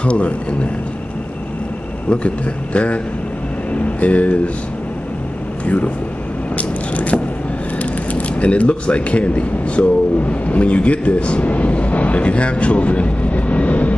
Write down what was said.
Color in that. Look at that. That is beautiful. And it looks like candy. So when you get this, if you have children,